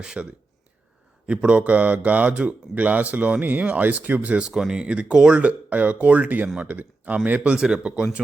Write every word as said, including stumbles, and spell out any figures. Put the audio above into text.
అది. ఇప్పుడు ఒక గాజు గ్లాసులోని ఐస్ క్యూబ్స్ వేసుకొని, ఇది cold cold tea అనమాట ఇది. ఆ మేపుల్ సిరప్ కొంచెం.